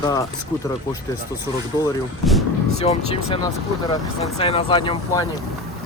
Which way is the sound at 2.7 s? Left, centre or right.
Centre.